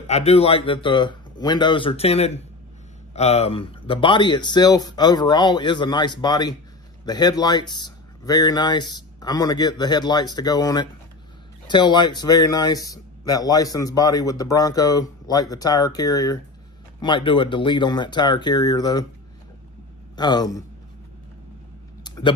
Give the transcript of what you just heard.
I do like that the windows are tinted. The body itself overall is a nice body. The headlights, very nice. I'm going to get the headlights to go on it. Tail lights, very nice. That licensed body with the Bronco, like the tire carrier. Might do a delete on that tire carrier though. The